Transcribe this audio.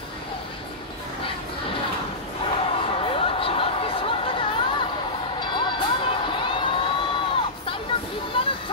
これは決まってしまったか。ここで KO。二人の絆の。